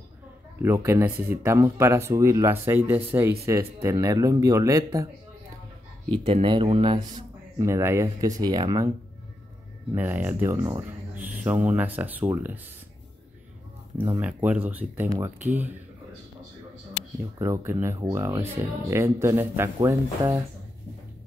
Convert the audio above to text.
Lo que necesitamos para subirlo a 6 de 6 es tenerlo en violeta y tener unas medallas que se llaman medallas de honor. Son unas azules. No me acuerdo si tengo aquí. Yo creo que no he jugado ese evento en esta cuenta.